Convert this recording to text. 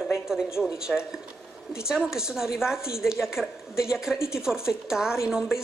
Intervento del giudice? Diciamo che sono arrivati degli accrediti forfettari non ben